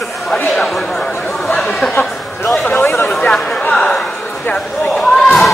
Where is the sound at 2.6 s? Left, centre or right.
Left.